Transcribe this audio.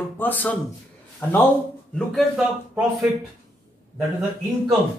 Person. And now look at the profit, that is the income.